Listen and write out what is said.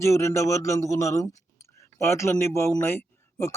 రెండు అవార్డులు అందుకున్నారు. పాటలన్నీ బాగున్నాయి. ఒక.